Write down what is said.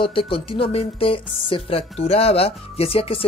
Continuamente se fracturaba y hacía que se